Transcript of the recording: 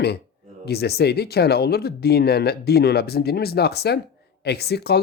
Mi? Gizleseydi kâne olurdu dinuna, bizim dinimiz naksen eksik kalır.